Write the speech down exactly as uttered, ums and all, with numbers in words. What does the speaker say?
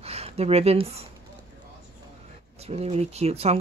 The ribbons. It's really, really cute. So I'm